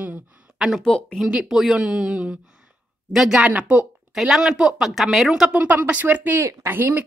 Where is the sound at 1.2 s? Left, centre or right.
Centre.